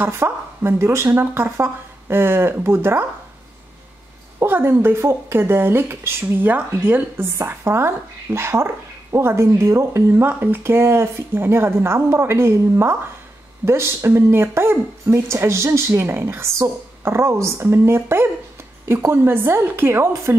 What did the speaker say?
القرفه، ما نديروش هنا القرفه بودره. وغادي نضيفوا كذلك شوية ديال الزعفران الحر، وغادي نديروا الماء الكافي، يعني غادي نعمروا عليه الماء باش من يطيب ما يتعجنش لينا، يعني خصو الروز من يطيب يكون مازال كيعوم في.